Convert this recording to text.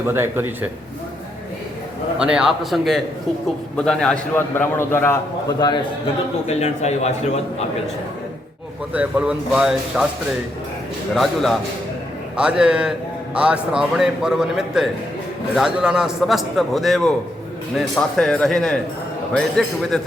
બધાએ કરી છે. અને આ પ્રસંગે ખૂબ ખૂબ બધાને આશીર્વાદ બ્રાહ્મણો દ્વારા બધાને જગતનું કલ્યાણ થાય એવા આશીર્વાદ આપેલ છે. હું પોતે બલવંતભાઈ શાસ્ત્રી, રાજુલા. આજે આ શ્રાવણી પર્વ નિમિત્તે રાજુલાના સમસ્ત ભૂદેવોને સાથે રહીને વૈદિક વિધિ.